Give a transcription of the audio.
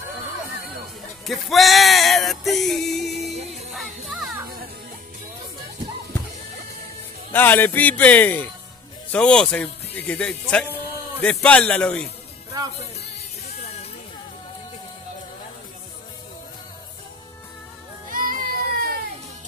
¿Qué fue de ti? Dale, Pipe. Sos vos, el que de espalda lo vi.